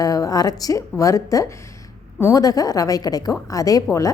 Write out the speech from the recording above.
அரைச்சி வறுத்த மோதக ரவை கிடைக்கும். அதே போல்.